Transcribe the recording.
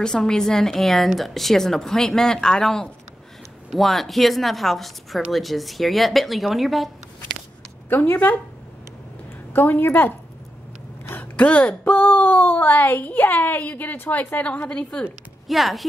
For some reason, and she has an appointment. I don't want, he doesn't have house privileges here yet. Bentley, go in your bed. Go in your bed. Go in your bed. Good boy. Yay, you get a toy because I don't have any food. Yeah, he